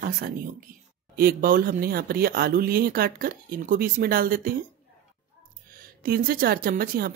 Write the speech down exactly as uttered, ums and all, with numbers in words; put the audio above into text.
आसानी होगी। एक बाउल हमने यहाँ पर ये आलू लिए हैं काट कर, इनको भी इसमें डाल देते हैं। तीन से चार चम्मच यहाँ।